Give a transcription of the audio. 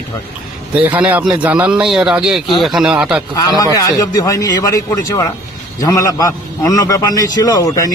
হয়। তো এখানে আপনি জানান নাই এর আগে কি এখানে আটা খারাপ আছে? আমাকে আজ অব্দি হয়নি, এবারেই করেছে ওরা ঝামেলা বা অন্য ব্যাপার নিয়ে ছিল, ওটা।